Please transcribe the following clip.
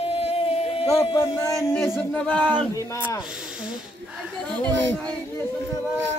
Topan naen nesun nabal. Lima. Topan naen nesun nabal.